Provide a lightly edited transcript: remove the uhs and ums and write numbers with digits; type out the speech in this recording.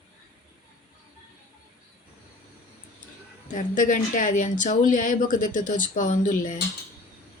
ಅರ್ಧ ಗಂಟೆ ಆದ್ ಯಾನ್ ಚೌಲಿ ಆಯಿ ಬೊಕ ದೆತ್ತ್ ತೋಜಿಪಾವೊಂದುಲ್ಲೆ.